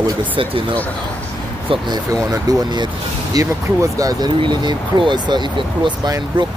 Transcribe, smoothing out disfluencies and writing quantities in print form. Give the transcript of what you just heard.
We'll be setting up something if you want to donate. Even clothes, guys, they really need clothes. So if you're close by in Brooklyn,